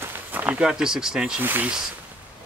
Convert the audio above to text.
You've got this extension piece.